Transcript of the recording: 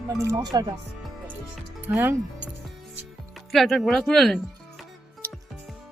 মানে মশলাটা। হ্যাঁ, একটা গোড়া তুলে নেন।